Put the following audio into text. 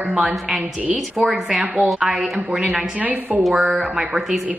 month, and date. For example, I am born in 1994, my birthday is